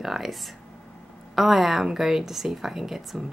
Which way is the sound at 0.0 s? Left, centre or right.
Centre.